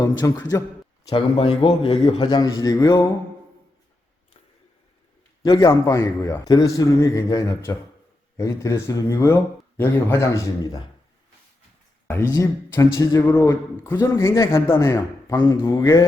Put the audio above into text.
엄청 크죠? 작은 방이고 여기 화장실이고요. 여기 안방이고요. 드레스룸이 굉장히 넓죠. 여기 드레스룸이고요. 여기는 화장실입니다. 이 집 전체적으로 구조는 굉장히 간단해요. 방 2개,